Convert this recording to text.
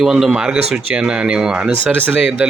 ಈ ಒಂದು ಮಾರ್ಗಸೂಚಿಯನ್ನು ನೀವು ಅನುಸರಿಸದೇ ಇದ್ದಲ್ಲಿ.